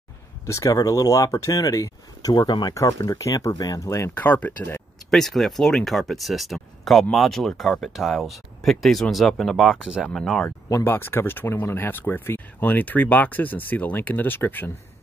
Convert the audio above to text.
Discovered a little opportunity to work on my Carpenter camper van laying carpet today. It's basically a floating carpet system called modular carpet tiles. Pick these ones up in the boxes at Menard. One box covers 21.5 square feet. Only need 3 boxes and see the link in the description.